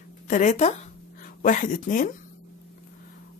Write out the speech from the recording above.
3، 1، 2.